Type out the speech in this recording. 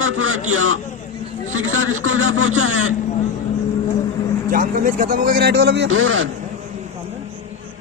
पूरा किया। इसी के साथ स्कोर जा पहुंचा है। जाम का मैच खत्म हो गया राइट वाला भी 2 रन।